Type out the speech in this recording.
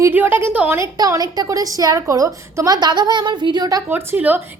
ভিডিওটা কিন্তু অনেকটা অনেকটা করে শেয়ার করো। তোমার দাদাভাই আমার ভিডিওটা করছিল।